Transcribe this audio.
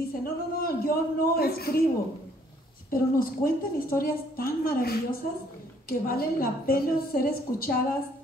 Dice: "No, no, no, yo no escribo". Pero nos cuentan historias tan maravillosas que valen la pena ser escuchadas.